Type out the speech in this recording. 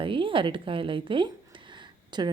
అరటికాయలు అయితే. చూడండి.